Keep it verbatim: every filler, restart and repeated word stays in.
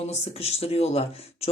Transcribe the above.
Onu sıkıştırıyorlar. Çok.